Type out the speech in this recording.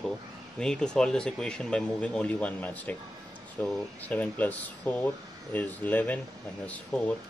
We need to solve this equation by moving only one matchstick. So 7 plus 4 is 11 minus 4.